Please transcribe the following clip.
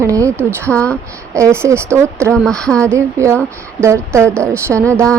म्हणे तुझ्या. ऐसे स्तोत्र महादिव्य दत्त दर्शनदान.